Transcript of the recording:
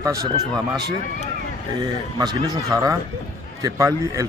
Εδώ στο Δαμάσι μας γεμίζουν χαρά και πάλι.